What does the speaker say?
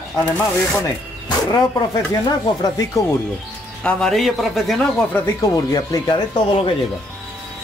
Además voy a poner rojo profesional Juan Francisco Burgos, amarillo profesional Juan Francisco Burgos, y explicaré todo lo que lleva.